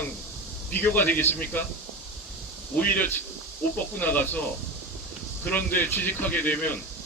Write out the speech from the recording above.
비교가 되겠습니까? 오히려 옷 벗고 나가서 그런데 취직하게 되면.